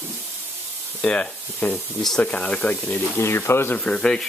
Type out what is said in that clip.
Yeah, you still kind of look like an idiot because you're posing for a picture.